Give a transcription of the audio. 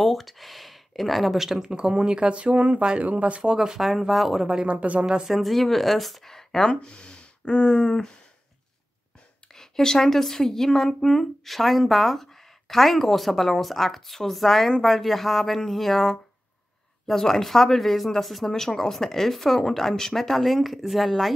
In einer bestimmten Kommunikation, weil irgendwas vorgefallen war oder weil jemand besonders sensibel ist. Ja. Hier scheint es für jemanden scheinbar kein großer Balanceakt zu sein, weil wir haben hier ja so ein Fabelwesen, das ist eine Mischung aus einer Elfe und einem Schmetterling, sehr leicht.